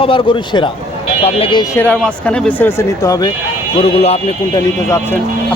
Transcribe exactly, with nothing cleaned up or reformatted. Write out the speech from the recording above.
সবার গরু সেরা, তো আপনাকে এই সেরার মাঝখানে বেছে বেছে নিতে হবে গরুগুলো, আপনি কোনটা নিতে যাচ্ছেন।